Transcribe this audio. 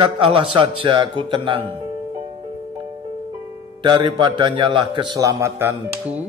Allah saja aku tenang, daripadanyalah keselamatanku.